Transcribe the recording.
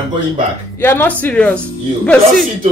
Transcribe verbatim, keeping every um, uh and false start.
I'm going back. You are not serious. But You just see, sit.